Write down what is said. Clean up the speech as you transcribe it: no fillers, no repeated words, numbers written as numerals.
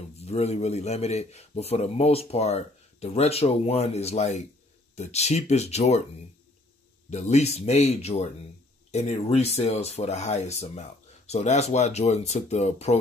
Really, really limited. But for the most part, the Retro 1 is like the cheapest Jordan, the least made Jordan, and it resells for the highest amount. So that's why Jordan took the approach.